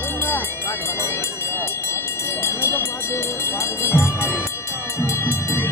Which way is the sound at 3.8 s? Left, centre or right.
Left.